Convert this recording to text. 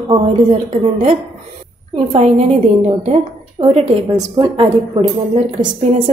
Oil ചേർക്കുന്നുണ്ട്. ഇനി finally ഇതിലോട്ട് 1 ടേബിൾ സ്പൂൺ അരിപ്പൊടി, നല്ലൊരു ക്രിസ്പിനെസ്.